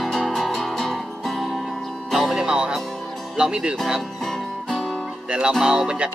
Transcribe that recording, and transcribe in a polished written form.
เราไม่ได้เมาครับ เราไม่ดื่มครับ แต่เราเมาบรรยากาศ